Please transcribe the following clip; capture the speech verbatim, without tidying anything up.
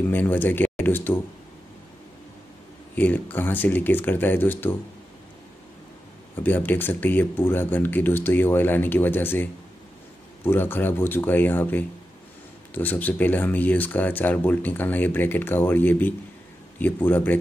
Main वजह क्या है दोस्तों, ये कहाँ से लीकेज करता है दोस्तों। अभी आप देख सकते हैं ये पूरा गन की दोस्तों ये ऑयल आने की वजह से पूरा ख़राब हो चुका है यहाँ पे। तो सबसे पहले हमें ये उसका चार बोल्ट निकालना है, ये ब्रैकेट का, और ये भी ये पूरा ब्रैकेट।